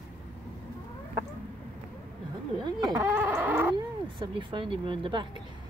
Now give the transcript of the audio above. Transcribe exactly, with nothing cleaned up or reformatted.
You're hungry, aren't you? Yeah, somebody phoned him round the back.